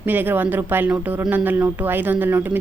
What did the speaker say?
మీ దగ్గర 100 రూపాయల note, 200 note, 500 note మీ